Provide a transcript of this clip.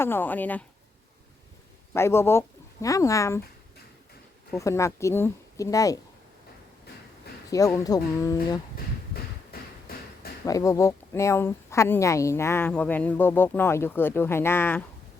ข้างนอกอันนี้นะ ใบบัวบกงามงาม ผู้คนมากินกินได้ เขียวอุ้มทุ่มอยู่ ใบบัวบกแนวพันธุ์ใหญ่นะบ่แม่นบัวบกน้อยอยู่เกิดอยู่ไหนา